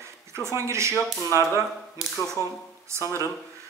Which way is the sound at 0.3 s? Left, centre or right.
Right.